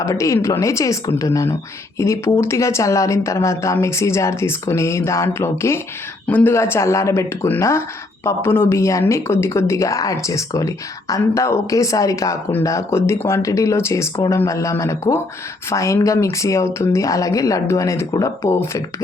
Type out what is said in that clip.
కాబట్టి ఇంట్లోనే చేసుకుంటున్నాను. ఇది పూర్తిగా చల్లారిన తర్వాత మిక్సీ జార్ తీసుకొని దాంట్లోకి ముందుగా చల్లారబెట్టుకున్న పప్పును బియ్యాన్ని కొద్ది కొద్దిగా యాడ్ చేసుకోవాలి. అంతా ఒకేసారి కాకుండా కొద్ది క్వాంటిటీలో చేసుకోవడం వల్ల మనకు ఫైన్గా మిక్సీ అవుతుంది. అలాగే లడ్డు అనేది కూడా పర్ఫెక్ట్గా.